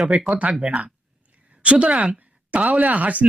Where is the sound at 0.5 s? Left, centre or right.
Right.